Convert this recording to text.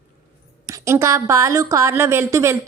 ఇంకా బాలు కారులో వెళ్తూ వెళ్తూ.